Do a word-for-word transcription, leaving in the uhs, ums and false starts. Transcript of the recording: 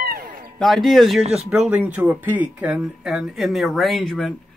The idea is you're just building to a peak, and, and in the arrangement,